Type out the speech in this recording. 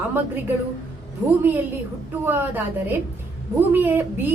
ಸಾಮಗ್ರಿಗಳು ಭೂಮಿಯಲ್ಲಿ ಹುಟ್ಟುವುದಾದರೆ ಭೂಮಿಯ.